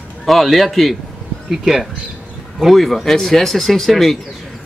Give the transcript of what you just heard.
Ó, lê aqui. O que que é? Ruiva. SS é sem semente.